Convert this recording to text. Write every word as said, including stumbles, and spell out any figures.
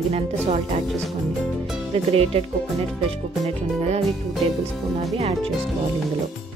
తగినంత salt add చేసుకోండి. ఇక్కడ grated coconut, fresh coconut ఉంది కదా, అవి two table spoon అవి యాడ్ చేసుకోవాలి ఇందులో.